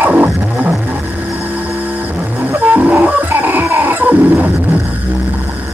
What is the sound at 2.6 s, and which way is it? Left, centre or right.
Music, right.